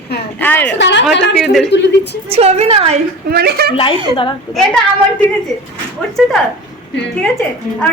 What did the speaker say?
আর অত তুলে দিচ্ছি। ছবি নয়, মানে লাইভ দাঁড়া। এটা আমার, ঠিক আছে, উঠছে তো, ঠিক আছে। আর।